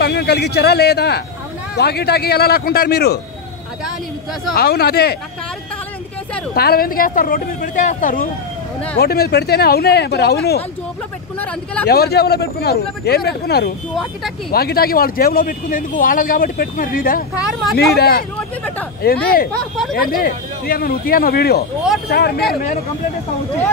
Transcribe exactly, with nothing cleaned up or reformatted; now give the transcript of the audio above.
భంగం కలిగించారా లేదా? వాకి టాకీ ఎలా లాక్కుంటారు మీరు? అవును అదే. తాళం ఎందుకు వేస్తారు? రోడ్డు మీద పెడితే వేస్తారు. రోడ్డు మీద పెడితేనే అవునే మరి. అవును, ఎవరు జేబులో పెట్టుకున్నారు? ఏం పెట్టుకున్నారు? వాకి టాకీ వాళ్ళు జేబులో పెట్టుకుంది ఎందుకు? వాళ్ళది కాబట్టి పెట్టుకున్నారు. నీదా నీదా? ఏంది ఏంది? తీయను నువ్వు తీయను వీడియో. సార్ నేను కంప్లైంట్ ఇస్తాను వచ్చి.